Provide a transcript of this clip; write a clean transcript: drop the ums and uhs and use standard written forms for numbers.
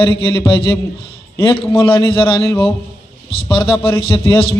तयारी केली पाहिजे. एक मुलांनी जर अनिल भाऊ स्पर्धा परीक्षेत यश.